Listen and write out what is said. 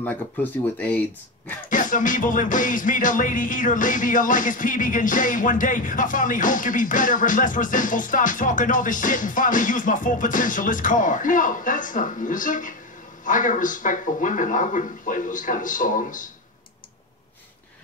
Like a pussy with AIDS. Yes, I'm evil in ways. Meet a lady, eat her labia like it's PB&J. One day, I finally hope to be better and less resentful. Stop talking all this shit and finally use my full potential. It's car. No, that's not music. I got respect for women. I wouldn't play those kind of songs.